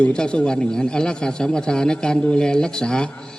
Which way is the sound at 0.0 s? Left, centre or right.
Centre.